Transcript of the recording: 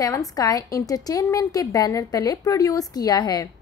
Seven sky entertainment के banner तले produce किया है।